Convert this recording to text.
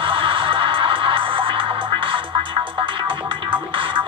(no speech)